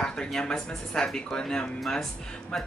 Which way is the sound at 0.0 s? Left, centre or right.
Centre.